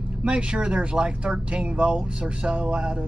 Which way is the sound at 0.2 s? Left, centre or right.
Right.